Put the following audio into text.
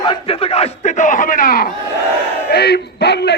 রাজ্য থেকে আসতে দেওয়া হবে না। এই বাংলা।